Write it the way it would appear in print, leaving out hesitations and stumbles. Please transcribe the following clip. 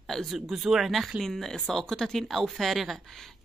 جذوع نخل ساقطة أو فارغة.